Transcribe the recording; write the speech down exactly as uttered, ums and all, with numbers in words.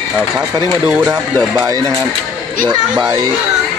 เอาครับคราวนี้มาดูนะครับ The Bike นะครับ The Bike.